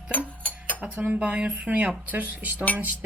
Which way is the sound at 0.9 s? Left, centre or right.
Right.